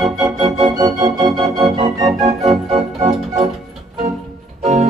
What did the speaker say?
(no speech)